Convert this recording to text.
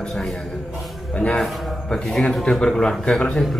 Saya kan. Banyak Pak Didi kan sudah berkeluarga. Kalau saya